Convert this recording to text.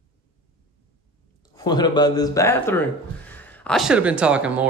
What about this bathroom? I should have been talking more.